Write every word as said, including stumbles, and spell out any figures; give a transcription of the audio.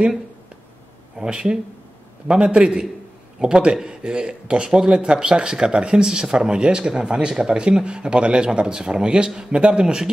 Όχι, πάμε τρίτη. Οπότε το Spotlight θα ψάξει καταρχήν στις εφαρμογές και θα εμφανίσει καταρχήν αποτελέσματα από τις εφαρμογές, μετά από τη μουσική.